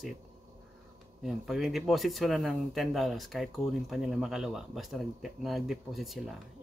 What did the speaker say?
Ayan, pag nag-deposit sila ng $10, kahit kunin pa nila makalawa, basta nag-deposit sila.